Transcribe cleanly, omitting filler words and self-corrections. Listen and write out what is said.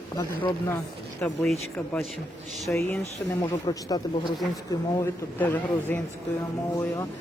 Надгробна табличка, бачимо, ще інше. Не можу прочитати, бо грузинською мовою, тут теж грузинською мовою.